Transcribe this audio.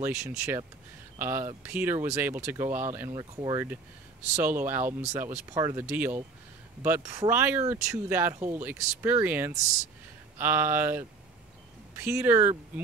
Relationship, Peter was able to go out and record solo albums. That was part of the deal. But prior to that whole experience, Peter